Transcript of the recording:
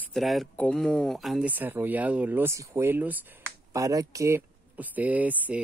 Mostrar cómo han desarrollado los hijuelos para que ustedes